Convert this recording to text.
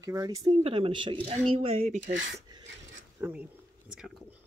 You've already seen, but I'm going to show you anyway because, I mean, it's kind of cool.